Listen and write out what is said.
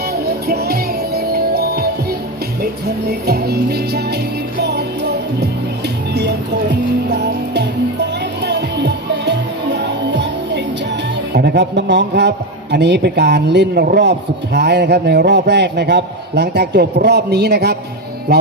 ใครลินลอย ไม่ทำให้ไฟในใจมอดลง เพียงคนรักกันฟ้านั้นมาเป็นรางวัลแห่งใจ นะครับน้องๆครับ อันนี้เป็นการเล่นรอบสุดท้ายนะครับในรอบแรกนะครับ หลังจากจบรอบนี้นะครับ เรา